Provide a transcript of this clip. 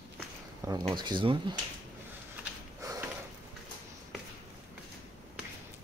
I don't know what he's doing.